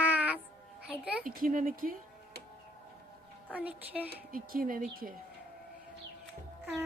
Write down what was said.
Haydi. 2 ile 2. 12. 2 ile 2.